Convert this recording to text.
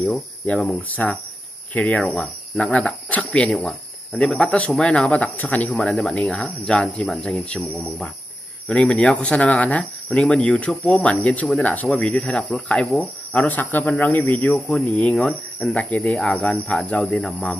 Iaba mingsa career ong·a. Nang·na dakchakbeani ong·a. Ande bata somai nangaba dakchakaniko man·ade man·engaha, jaanti man·jagenchim ong·omangba. Unigimin iakosan anga agana, unigimin YouTube-o man·genchim ong·ode na·songba video tarie upload ka·aibo, aro sakgipinrangni video-ko niengon indakede aganpajaode nama.